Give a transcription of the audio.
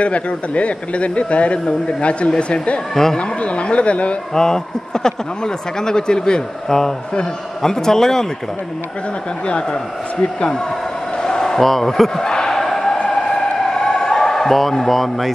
ఎక్కడ ఉంటారు? లేదు, ఎక్కడ లేదండి, తయారైంది ఉండి న్యాచురల్ లేసి అంటే నమ్మలేదు, నమ్మలేదు, సెకండ్ వచ్చి వెళ్ళిపోయారు. అంత చల్లగా ఉంది ఇక్కడ. మొక్కజొన్న కంకి ఆకారం, స్వీట్ కార్న్. బాగుంది, బాగుంది, నైస్.